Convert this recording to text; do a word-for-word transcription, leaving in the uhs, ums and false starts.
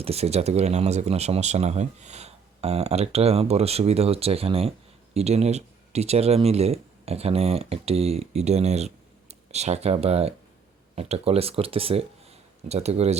যাতে করে নামাজে কোনো সমস্যা না হয়। আরেকটা বড় সুবিধা হচ্ছে এখানে ইডেনের টিচাররা মিলে এখানে একটি ইডেনের শাখা বা একটা কলেজ করতেছে, যাতে করে।